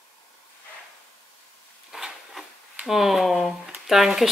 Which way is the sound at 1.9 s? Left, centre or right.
Centre.